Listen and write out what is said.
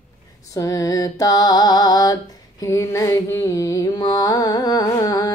सुनता ही नहीं माँ।